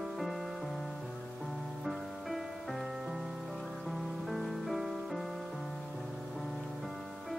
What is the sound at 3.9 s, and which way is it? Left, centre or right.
Music, centre.